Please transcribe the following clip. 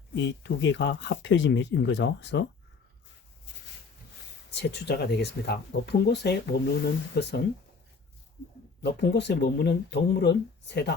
이 두 개가 합해진 거죠. 그래서 새추자가 되겠습니다. 높은 곳에 머무는 것은, 높은 곳에 머무는 동물은 새다.